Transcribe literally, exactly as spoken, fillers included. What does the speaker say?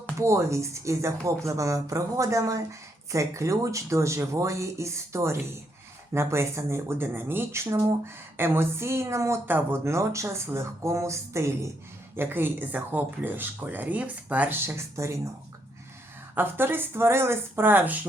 Повість із захопливими пригодами – це ключ до живої історії, написаний у динамічному, емоційному та водночас легкому стилі, який захоплює школярів з перших сторінок. Автори створили справжню.